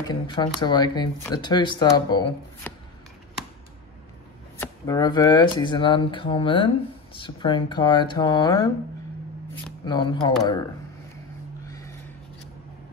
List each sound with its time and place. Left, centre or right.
0.1 s speech: centre
4.6 s speech: centre
9.8 s speech: centre